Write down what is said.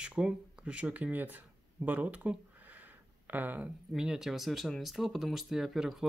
Крючок имеет бородку. Менять его совершенно не стал, потому что я, во-первых,